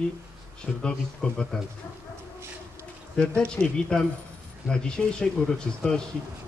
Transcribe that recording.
Środowisk Kombatanckich. Serdecznie witam na dzisiejszej uroczystości.